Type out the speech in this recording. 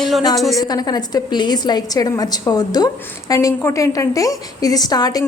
నా వీడియో కనుక నచ్చితే ప్లీజ్ లైక్ చేయడం మర్చిపోవద్దు. అండ్ ఇంకోటి ఏంటంటే ఇది స్టార్టింగ్.